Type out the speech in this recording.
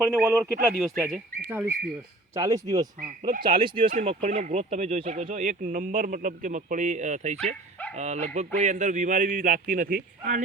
મગફળીને all over કેટલા દિવસ થયા છે? 40 દિવસ. 40 દિવસ. હા. મતલબ 40 દિવસની મગફળીનો ગ્રોથ તમે જોઈ શકો છો, એક નંબર મતલબ કે મગફળી થઈ છે. લગભગ કોઈ અંદર બીમારી બી લાગતી નથી. આ.